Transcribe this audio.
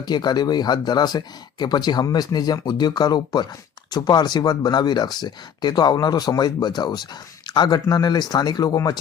કાર્યવાહી હાથ ધરાશે કે પછી હંમેશની જેમ ઉદ્યોગકારો ઉપર છુપા આશીર્વાદ બનાવી રાખશે, તે તો આવનારો સમય જ બતાવશે. આ ઘટનાને લઈ સ્થાનિક લોકોમાં